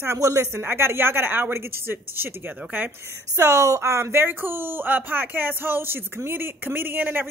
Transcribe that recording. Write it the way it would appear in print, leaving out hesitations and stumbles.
Time. Well, listen, y'all got an hour to get your shit together, okay? So, very cool podcast host. She's a comedian and everything.